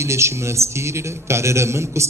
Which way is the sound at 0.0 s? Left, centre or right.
Right.